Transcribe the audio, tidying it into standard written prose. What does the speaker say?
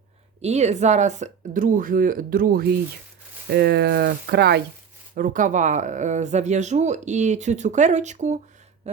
І зараз другий край рукава зав'яжу і цю цукерочку.